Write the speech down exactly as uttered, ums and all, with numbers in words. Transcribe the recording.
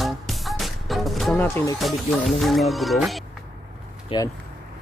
Tapos na natin naikabit yung ano, yung mga gulong. Yan.